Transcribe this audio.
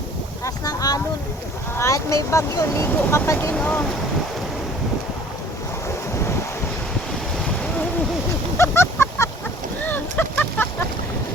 Taas ng alon. Kahit may bagyo, ligo ka pa din, oh.